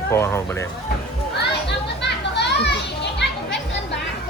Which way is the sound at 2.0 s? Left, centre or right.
Left.